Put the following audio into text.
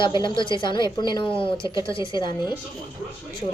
బెల్లంతో చేశాను. ఎప్పుడు నేను చక్కెరతో చేసేదాన్ని.